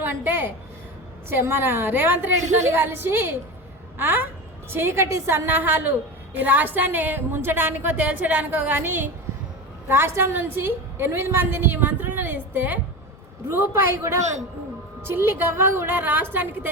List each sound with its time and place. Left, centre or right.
0.0 s a woman's voice: right
13.5 s a man's voice: right